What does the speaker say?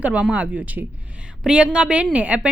કરવામાં આવ્યું છે. પ્રિયંકાબેનને.